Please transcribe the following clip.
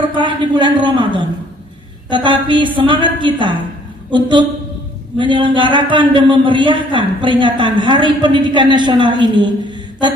Berkah di bulan Ramadan, tetapi semangat kita untuk menyelenggarakan dan memeriahkan peringatan Hari Pendidikan Nasional ini.